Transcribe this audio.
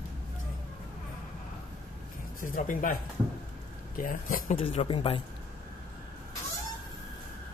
She's dropping by. Okay, just dropping by.